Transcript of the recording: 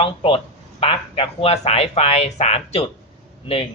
องปลดปลั๊กกับขั้วสายไฟ 3 จุด 1